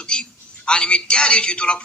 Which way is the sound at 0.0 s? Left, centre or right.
Left.